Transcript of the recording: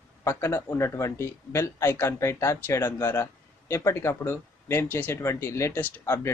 పక్కన ఉన్నటువంటి bell ఐకాన్పై tap చేయడం ద్వారా ఎప్పటికప్పుడు మేము చేసేటువంటి లేటెస్ట్ అప్డేట్.